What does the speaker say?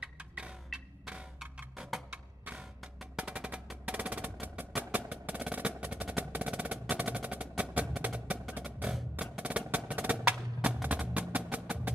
(no speech)